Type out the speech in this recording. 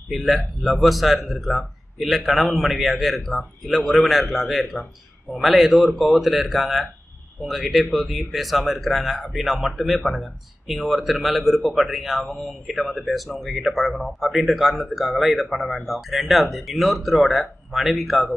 இல்லை லவ்வர்ஸாக இருந்திருக்கலாம், இல்லை கணவன் மனைவியாக இருக்கலாம், இல்லை உறவினர்களாக இருக்கலாம். உங்கள் மேலே ஏதோ ஒரு கோபத்தில் இருக்காங்க, உங்ககிட்ட இப்போதைக்கு பேசாமல் இருக்கிறாங்க அப்படின்னா மட்டுமே பண்ணுங்கள். நீங்கள் ஒருத்தர் மேலே விருப்பப்படுறீங்க, அவங்க உங்ககிட்ட வந்து பேசணும், உங்ககிட்ட பழகணும் அப்படின்ற காரணத்துக்காகலாம் இதை பண்ண வேண்டாம். ரெண்டாவது, இன்னொருத்தரோட மனைவிக்காக.